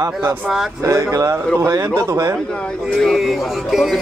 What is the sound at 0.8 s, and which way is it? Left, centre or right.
Speech, right.